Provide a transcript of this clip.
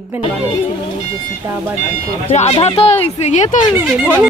রাধা তো ইয়ে তো।